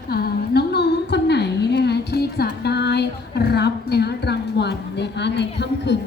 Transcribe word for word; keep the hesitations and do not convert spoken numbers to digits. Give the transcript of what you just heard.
น้องๆคนไหนนะคะที่จะได้รับนะคะรางวัลนะคะในค่ำคืน